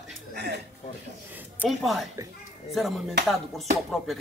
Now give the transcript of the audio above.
Um pai ser amamentado por sua própria.